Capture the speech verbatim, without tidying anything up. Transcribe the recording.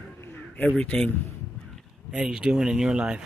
Everything that He's doing in your life.